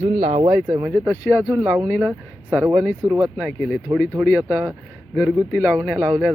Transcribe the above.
अजून लावायचं आहे, म्हणजे तशी अजून लावणीला सर्वांनी सुरुवात नाही केली, थोडी थोडी आता घरगुती लावण्या लावल्या.